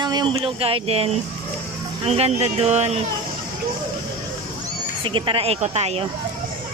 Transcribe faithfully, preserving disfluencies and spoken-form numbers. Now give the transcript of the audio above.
Yung Blue Garden. Ang ganda dun. Sige, tara, eco tayo.